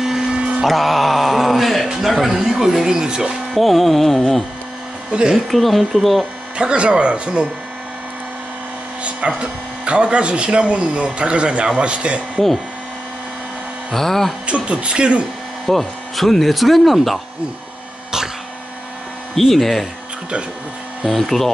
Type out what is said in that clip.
あらー。これをね、中に2個入れるんですよ。うんうんうんうん。で、本当だ本当だ。高さはその乾かすシナモンの高さに合わせて、うん。ああ、ちょっとつける。あ、それ熱源なんだ。うん。いいね。作ったでしょ。本当だ。